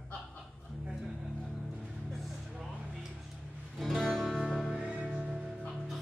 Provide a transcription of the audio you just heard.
Strong Beach.